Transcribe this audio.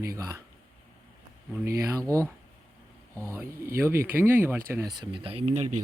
무늬하고 엽이 굉장히 발전했습니다. 잎넓이가.